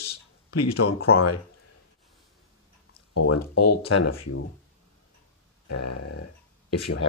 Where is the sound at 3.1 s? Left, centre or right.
Left.